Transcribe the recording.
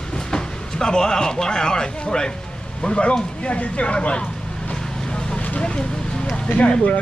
100无爱吼，无爱好来，过来，无你来讲，你这来过来。